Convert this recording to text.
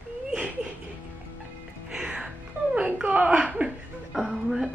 Oh my god. Oh.